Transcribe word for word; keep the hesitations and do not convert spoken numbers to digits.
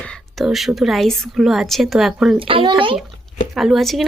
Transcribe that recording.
তো শুধু রাইসগুলো আছে। তো এখন এই খাবি? আলু আছে কি?